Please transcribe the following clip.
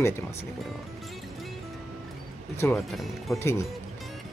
ねてますね、これは。いつもだったらね、こう手に。